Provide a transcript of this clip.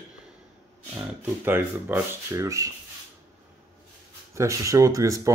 Tutaj zobaczcie, już też ruszyło, tu jest